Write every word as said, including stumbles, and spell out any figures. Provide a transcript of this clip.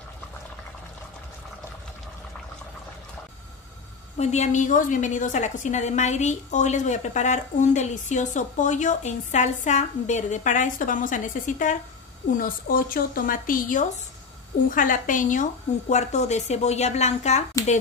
Buen día amigos, bienvenidos a la cocina de Mayri. Hoy les voy a preparar un delicioso pollo en salsa verde. Para esto vamos a necesitar unos ocho tomatillos, un jalapeño, un cuarto de cebolla blanca de